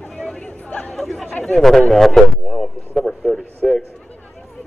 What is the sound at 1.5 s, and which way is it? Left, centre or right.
Radio, centre.